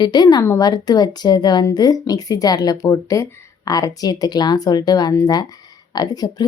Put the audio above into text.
நம்ம வறுத்து வச்சதை வந்து மிக்ஸி ஜாரில் போட்டு அரைச்சி எடுத்துக்கலாம் சொல்லிட்டு வந்தேன். அதுக்கப்புறம்.